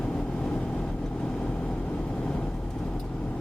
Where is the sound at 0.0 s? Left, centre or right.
Centre.